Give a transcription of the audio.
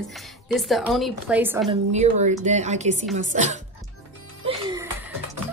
This is the only place on the mirror that I can see myself.